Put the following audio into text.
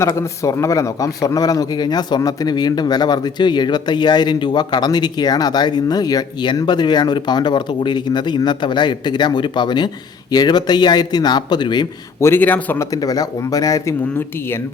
നടക്കുന്ന സ്വർണ്ണവില നോക്കാം. സ്വർണ്ണവില നോക്കിക്കഴിഞ്ഞാൽ സ്വർണ്ണത്തിന് വീണ്ടും വില വർദ്ധിച്ച് 75,000 രൂപ കടന്നിരിക്കുകയാണ്. അതായത് ഇന്ന് 80 രൂപയാണ് ഒരു പവന്റെ പുറത്ത് കൂടിയിരിക്കുന്നത്. ഇന്നത്തെ വില 8 ഗ്രാം ഒരു പവന് 75,040 രൂപയും 1 ഗ്രാം സ്വർണ്ണത്തിന്റെ വില 9,380.